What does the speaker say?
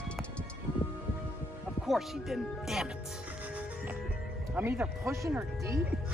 Of course he didn't. Damn it. I'm either pushing or deep.